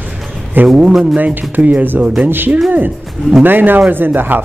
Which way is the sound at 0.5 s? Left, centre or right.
Right.